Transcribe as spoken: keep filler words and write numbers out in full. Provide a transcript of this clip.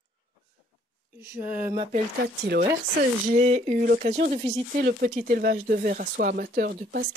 Je m'appelle Cathy Loers. J'ai eu l'occasion de visiter le petit élevage de vers à soie amateur de Pascal.